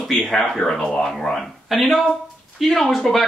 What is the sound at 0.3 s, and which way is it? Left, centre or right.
Speech, centre.